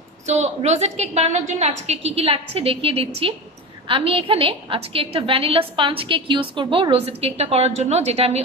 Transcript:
So rosette cake বানানোর জন্য আজকে কি কি লাগছে দেখিয়ে দিচ্ছি। আমি এখানে আজকে একটা vanilla sponge cake use করব রোজেট কেকটা করার জন্য, যেটা আমি